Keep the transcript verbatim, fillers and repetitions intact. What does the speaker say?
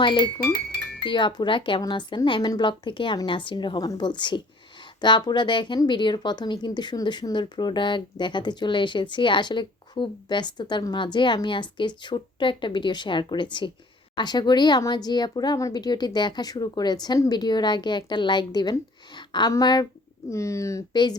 আলাইকুম প্রিয় আপুরা, কেমন আছেন? এমএন ব্লগ থেকে আমি নাসরিন রহমান বলছি। তো আপুরা দেখেন, ভিডিওর প্রথমে কিন্তু সুন্দর সুন্দর প্রোডাক্ট দেখাতে চলে এসেছি। আসলে খুব ব্যস্ততার মাঝে আমি আজকে ছোট্ট একটা ভিডিও শেয়ার করেছি। আশা করি আমার যে আপুরা আমার ভিডিওটি দেখা শুরু করেছেন, ভিডিওর আগে একটা লাইক দিবেন। আমার পেজ।